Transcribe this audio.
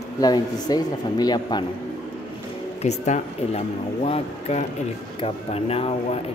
La 26, la familia Pano, que está el Amahuaca, el Capanahua, el